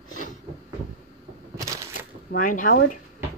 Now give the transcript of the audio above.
Ryan Howard.